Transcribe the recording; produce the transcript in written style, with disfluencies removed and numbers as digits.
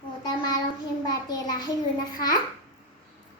หนูจะมาลองเพลงบาเจลาให้ดูนะคะ